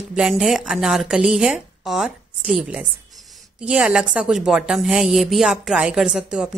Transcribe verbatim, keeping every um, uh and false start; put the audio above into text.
Blend है, अनारकली है और स्लीवलेस। तो ये अलग सा कुछ बॉटम है, ये भी आप ट्राई कर सकते हो अपने।